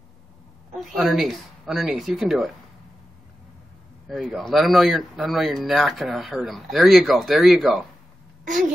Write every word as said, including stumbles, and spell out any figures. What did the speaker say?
Okay. Underneath. Underneath. You can do it. There you go. Let him know you're. Let him know you're not gonna hurt him. There you go. There you go.